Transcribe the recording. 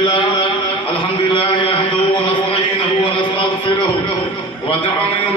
الحمد لله نحمده ونستعينه ونستغفره ونؤمن.